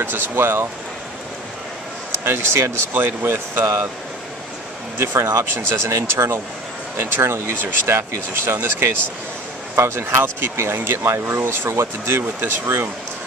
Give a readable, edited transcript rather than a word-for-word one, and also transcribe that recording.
As well. And as you can see, I'm displayed with different options as an internal user, staff user. So in this case, if I was in housekeeping, I can get my rules for what to do with this room.